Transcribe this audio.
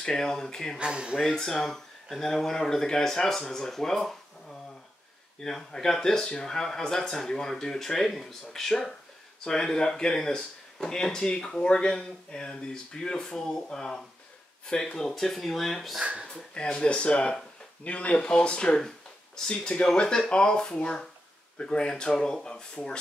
Scale and then came home and weighed some. And then I went over to the guy's house and I was like, well, you know, I got this, you know, how's that sound? Do you want to do a trade? And he was like, sure. So I ended up getting this antique organ and these beautiful fake little Tiffany lamps and this newly upholstered seat to go with it, all for the grand total of 4.